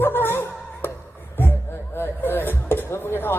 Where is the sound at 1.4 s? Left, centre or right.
Left.